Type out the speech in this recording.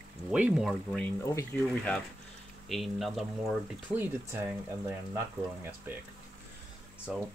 Way more green. Over here we have another more depleted tank, and they are not growing as big. So.